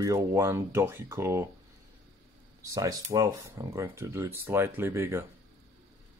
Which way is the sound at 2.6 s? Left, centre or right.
Centre.